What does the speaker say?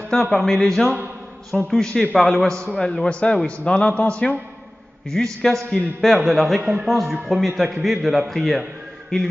Certains parmi les gens sont touchés par le wasawis dans l'intention jusqu'à ce qu'ils perdent la récompense du premier takbir de la prière. Ils